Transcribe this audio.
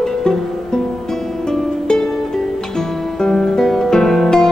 (no speech)